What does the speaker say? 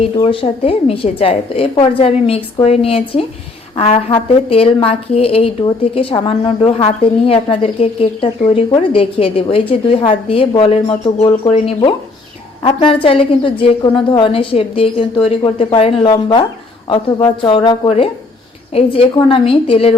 ডোর সাথে মিশে যায়। তো এ পর্যায়ে আমি মিক্স করে নিয়েছি। আর হাতে তেল মাখিয়ে এই ডো থেকে সামান্য ডো হাতে নিয়ে আপনাদেরকে কেকটা তৈরি করে দেখিয়ে দেবো। এই যে দুই হাত দিয়ে বলের মতো গোল করে নিব। আপনারা চাইলে কিন্তু যে কোনো ধরনের শেপ দিয়ে কিন্তু তৈরি করতে পারেন, লম্বা অথবা চওড়া করে। এই যে এখন আমি তেলের